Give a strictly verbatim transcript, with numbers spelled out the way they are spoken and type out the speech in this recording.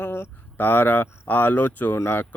তারা আলোচনা।